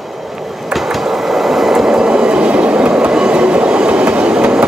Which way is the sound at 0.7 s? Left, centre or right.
Centre.